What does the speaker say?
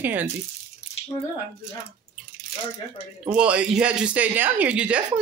Candy. Well, no, I do now. Well, you had you stayed down here, you definitely.